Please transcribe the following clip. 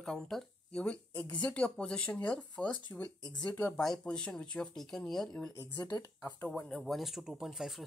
Counter. You will exit your position here. First, you will exit your buy position which you have taken here. You will exit it after 1:2.5.